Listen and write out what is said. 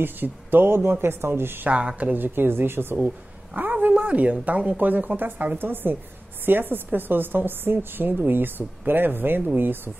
Toda uma questão de chakras, de que existe o Ave Maria, tá uma coisa incontestável. Então, assim, se essas pessoas estão sentindo isso, prevendo isso,